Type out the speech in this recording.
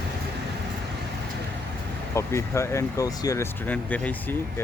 Fabiha and Gausia restaurant দেখাইছি।